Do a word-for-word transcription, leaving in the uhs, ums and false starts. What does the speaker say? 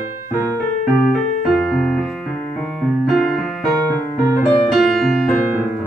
(no speech)